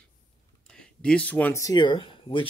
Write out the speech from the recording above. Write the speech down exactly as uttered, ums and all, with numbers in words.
These ones here, which